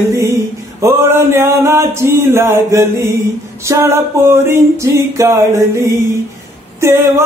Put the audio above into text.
ओळ ज्ञानाची लागली, शाळा पोरींची काढली. देवा.